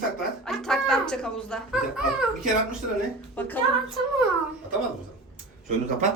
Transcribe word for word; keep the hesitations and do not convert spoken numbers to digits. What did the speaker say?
Takla at. Ali takla atacak havuzda. Bir, kere, at- bir kere atmıştır hani. Bakalım. Tamam. Atamaz mısın? Şöyle kapat.